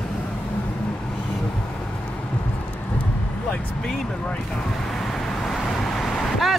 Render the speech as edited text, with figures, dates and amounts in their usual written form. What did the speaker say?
Light's beaming right now.